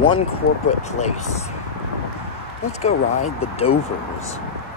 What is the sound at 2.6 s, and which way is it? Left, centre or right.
Speech, centre.